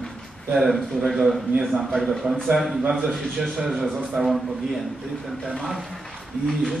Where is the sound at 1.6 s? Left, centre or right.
Centre.